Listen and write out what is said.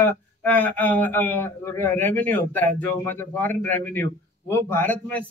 Revenue होता है, जो मतलब फॉरेन रेवेन्यू, वो भारत में।